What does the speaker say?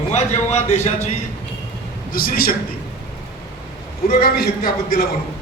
जेव्हा जेव्हा देशाची दुसरी शक्ती, पुरोगामी शक्ती आपण तिला म्हणू.